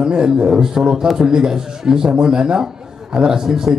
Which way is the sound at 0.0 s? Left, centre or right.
Centre.